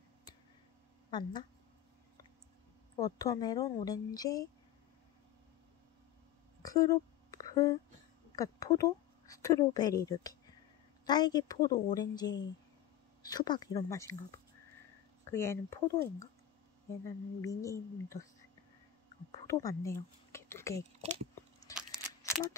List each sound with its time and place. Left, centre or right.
1.1 s speech: centre
3.0 s a woman's voice: centre
6.6 s a sound: centre
8.4 s a woman's voice: centre
15.3 s a woman's voice: centre
17.0 s a woman's voice: centre
19.4 s a sound: centre
20.7 s speech: centre
21.7 s a sound: centre